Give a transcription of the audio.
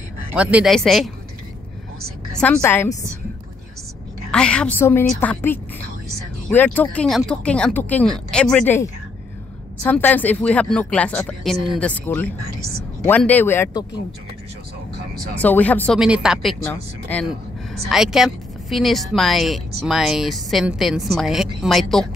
What did I say? Sometimes I have so many topic. We are talking and talking and talking every day. Sometimes if we have no class in the school, one day we are talking. So we have so many topic, no? And I can't finish my sentence, my talk.